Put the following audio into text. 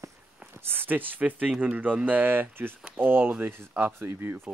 Stitched 1500 on there. Just all of this is absolutely beautiful.